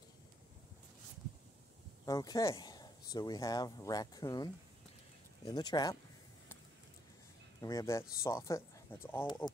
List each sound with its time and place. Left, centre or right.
2.0 s speech: centre
7.6 s speech: centre